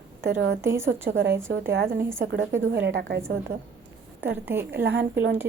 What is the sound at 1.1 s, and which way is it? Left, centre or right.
Speech, right.